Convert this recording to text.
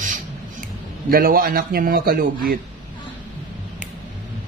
Dalawa anak niya, mga kalugit.